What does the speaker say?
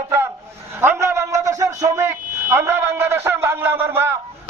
সন্তান, আমরা বাংলাদেশের শ্রমিক, আমরা বাংলাদেশের, বাংলা আমার মা।